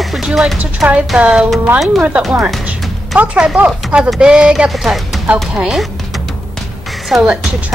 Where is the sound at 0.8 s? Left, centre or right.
Right.